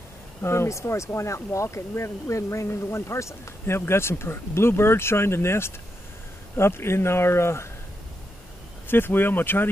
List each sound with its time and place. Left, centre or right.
0.4 s speech: left
8.8 s speech: left